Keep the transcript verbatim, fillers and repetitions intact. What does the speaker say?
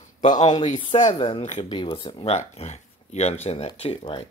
But only seven could be with him. Right, right. You understand that too, right?